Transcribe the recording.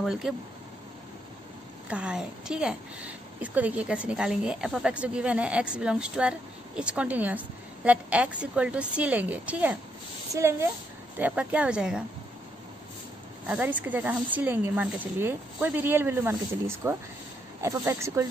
बोल के कहा है, ठीक है। इसको देखिए कैसे निकालेंगे। F of x जो गिवन है, x belongs to R is continuous, let x equal to c लेंगे, ठीक है, सी लेंगे तो आपका क्या हो जाएगा, अगर इसकी जगह हम सी लेंगे, मान के चलिए कोई भी रियल वैल्यू मान के चलिए इसको, f of x equal.